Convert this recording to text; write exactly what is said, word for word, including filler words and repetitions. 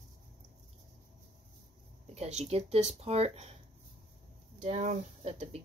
Because you get this part down at the beginning.